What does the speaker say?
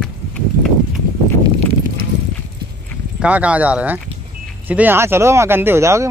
कहाँ कहाँ जा रहे हैं? सीधे यहाँ चलो, वहाँ गंदे हो जाओगे।